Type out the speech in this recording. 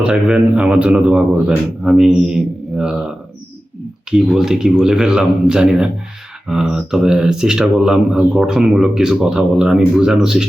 থাকবেন, আমার জন্য দোয়া করবেন। আমি কি বলতে কি বলে ফেললাম জানি না, তবে চেষ্টা করলাম গঠনমূলক কিছু কথা বলার। আমি বোঝানোর চেষ্টা।